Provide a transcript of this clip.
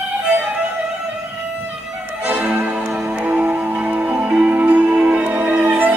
(no speech)